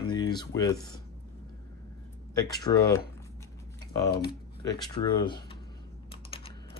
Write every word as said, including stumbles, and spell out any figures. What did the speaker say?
These with extra, um, extra.